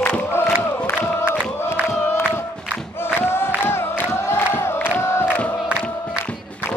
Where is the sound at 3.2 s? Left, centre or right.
Left.